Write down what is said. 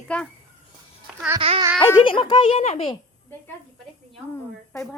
Ka. Ay, dili makaya na, be. Dahil ka, gipalit ninyo? Or 500.